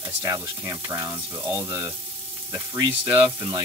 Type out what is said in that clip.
established campgrounds, but all the free stuff and